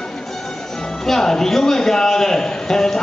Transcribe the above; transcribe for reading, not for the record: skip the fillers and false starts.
Ja, die junge Garde hält.